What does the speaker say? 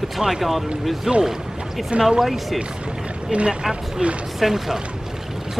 The Thai Garden Resort. It's an oasis in the absolute centre.